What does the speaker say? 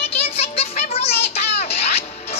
Insect defibrillator!